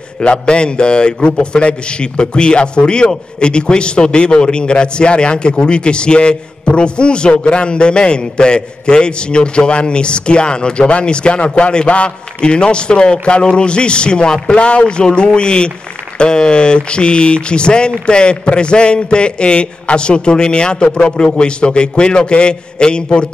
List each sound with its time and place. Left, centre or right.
0.2 s a man's voice: left